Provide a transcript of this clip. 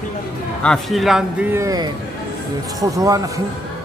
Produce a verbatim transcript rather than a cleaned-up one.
아, 핀란드의 그 소소한 한,